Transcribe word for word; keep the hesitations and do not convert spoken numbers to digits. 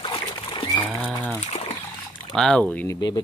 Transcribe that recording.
Wow. Wow, ini bebek.